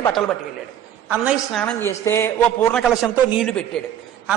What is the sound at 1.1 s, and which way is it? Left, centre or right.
A woman's voice, centre.